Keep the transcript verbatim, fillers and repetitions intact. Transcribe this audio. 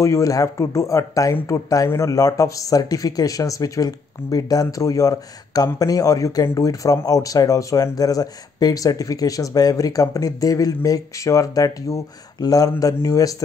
You will have to do a time to time, you know, lot of certifications which will be done through your company, or you can do it from outside also. And there is a paid certifications by every company. They will make sure that you learn the newest.